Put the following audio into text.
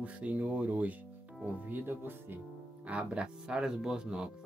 O Senhor hoje convida você a abraçar as boas novas.